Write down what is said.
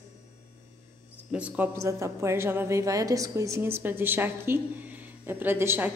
Meus copos da Tupperware, já lavei várias coisinhas pra deixar aqui. É pra deixar.